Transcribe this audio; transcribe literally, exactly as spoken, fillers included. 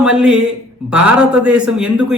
మళ్ళీ భారతదేశం ఎందుకు?